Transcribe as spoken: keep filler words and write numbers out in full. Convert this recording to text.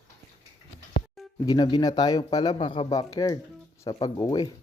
Ginabi na tayo pala mga ka-backyard sa pag-uwi.